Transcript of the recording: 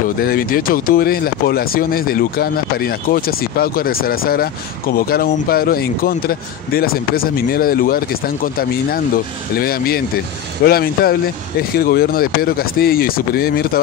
Desde el 28 de octubre, las poblaciones de Lucanas, Parinacochas y Pácora de Sarasara convocaron un paro en contra de las empresas mineras del lugar que están contaminando el medio ambiente. Lo lamentable es que el gobierno de Pedro Castillo y su primer Mirta.